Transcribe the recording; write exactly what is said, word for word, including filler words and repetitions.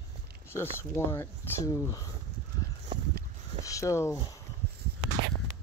Just want to show.